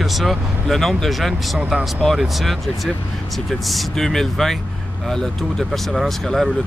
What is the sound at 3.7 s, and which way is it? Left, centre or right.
Speech, centre.